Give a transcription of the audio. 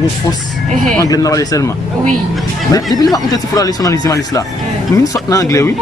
Gon fòs. Anglè m nan pale sèlman. Wi. Depi lè m ap moute ti fò la leson nan lizyèm alis la. M vin sòt nan anglè wi.